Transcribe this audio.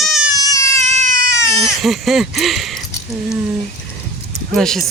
Наші.